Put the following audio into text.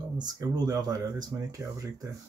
Ganske blodig affære hvis man ikke er forsiktig.